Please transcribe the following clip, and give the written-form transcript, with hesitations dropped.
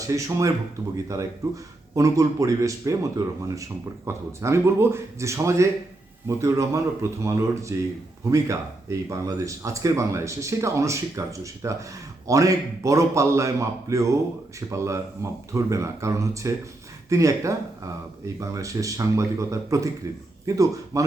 সেই সময়ের ভুক্তভোগী তারা একটু অনুকূল পরিবেশ পেয়ে মতিউর রহমানের সম্পর্কে কথা বলছে। আমি বলবো যে সমাজে মতিউর রহমান ও প্রথম আলোর যে ভূমিকা এই বাংলাদেশ, আজকের বাংলাদেশে, সেটা অনস্বীকার্য। সেটা অনেক বড় পাল্লায় মাপলেও সে পাল্লার মাপ ধরবে না। কারণ হচ্ছে তিনি একটা এই বাংলাদেশের সাংবাদিকতার প্রতিকৃতি। কিন্তু মানুষ।